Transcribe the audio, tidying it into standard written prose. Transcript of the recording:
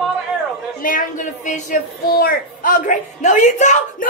Man, I'm gonna finish it fourth. Oh, great. No, you don't. No.